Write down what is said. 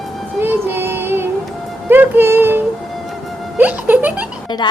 টুকি।